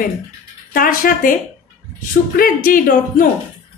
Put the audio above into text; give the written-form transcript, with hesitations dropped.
তার সাথে শুক্রের যেই রত্ন।